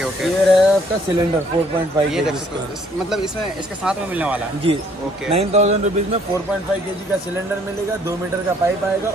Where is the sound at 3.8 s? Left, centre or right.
Centre.